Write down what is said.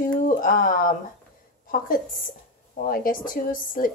Two pockets, well, I guess two slip.